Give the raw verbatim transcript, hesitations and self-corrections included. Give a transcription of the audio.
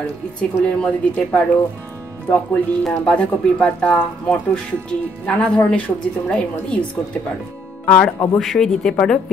ইচ্ছে করলে এর মধ্যে দিতে পারো ব্রকলি, বাঁধাকপির পাতা, মটরশুঁটি, নানা ধরনের সবজি তোমরা এর মধ্যে ইউজ করতে পারো। আর অবশ্যই দিতে পারো।